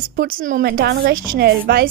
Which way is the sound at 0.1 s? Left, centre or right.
Right.